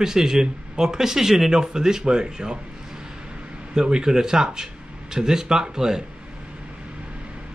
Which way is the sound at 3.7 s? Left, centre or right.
Centre.